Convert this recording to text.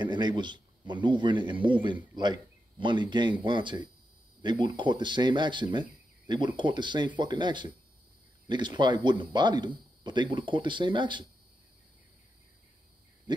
And they was maneuvering and moving like Money Gang Vontae. They would have caught the same action, man. They would have caught the same fucking action. Niggas probably wouldn't have bodied them, but they would have caught the same action.